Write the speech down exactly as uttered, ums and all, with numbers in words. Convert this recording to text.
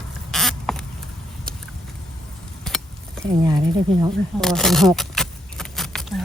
แทงหญ้าได้เด้อพี่น้องเพราะว่าเป็นหก